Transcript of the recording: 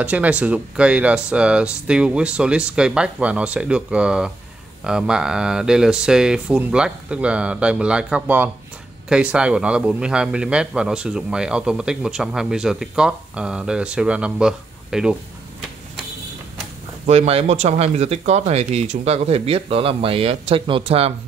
Chiếc này sử dụng cây là Steel with Solid Case Back và nó sẽ được mạ DLC Full Black, tức là Diamond Like Carbon. Case size của nó là 42 mm và nó sử dụng máy automatic 120 giờ tích cót. Đây là serial number đầy đủ. Với máy 120 giờ tích cót này thì chúng ta có thể biết đó là máy Techno Time.